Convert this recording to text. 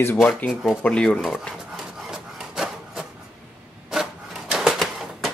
Is working properly or not.